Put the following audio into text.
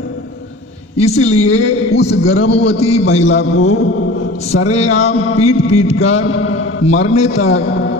इसलिए उस गर्भवती महिला को सरेआम पीट पीट कर मरने तक।